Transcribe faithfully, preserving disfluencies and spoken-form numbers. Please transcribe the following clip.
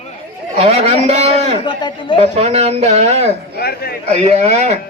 ಅವಾಗ ಅಂದ ಬಸವಣ್ಣ ಅಂದ, ಅಯ್ಯ.